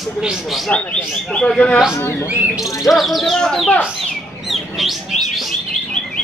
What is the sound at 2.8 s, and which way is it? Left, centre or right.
Bird, centre.